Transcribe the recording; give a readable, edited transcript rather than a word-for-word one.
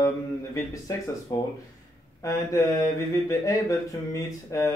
will be successful, and we will be able to meet